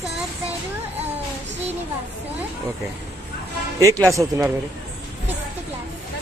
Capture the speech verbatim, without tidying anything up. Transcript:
Sir పేరు ఆ, Srinivas sir. Okay, ఏ class అవుతున్నారు మీరు? Sixth class.